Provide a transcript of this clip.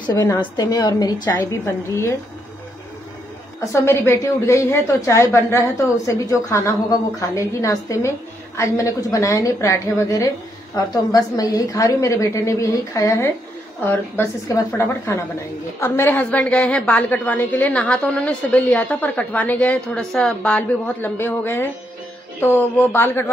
सुबह नाश्ते में, और मेरी चाय भी बन रही है। और सब मेरी बेटी उठ गई है तो चाय बन रहा है, तो उसे भी जो खाना होगा वो खा लेगी नाश्ते में। आज मैंने कुछ बनाया नहीं, पराठे वगैरह, और तो बस मैं यही खा रही हूँ, मेरे बेटे ने भी यही खाया है। और बस इसके बाद फटाफट खाना बनाएंगे। और मेरे हस्बैंड गए हैं बाल कटवाने के लिए। नहा तो उन्होंने सुबह लिया था पर कटवाने गए हैं, थोड़ा सा बाल भी बहुत लंबे हो गए हैं तो वो बाल कटवा।